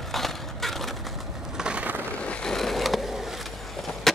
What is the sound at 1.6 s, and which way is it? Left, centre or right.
Skateboard, right.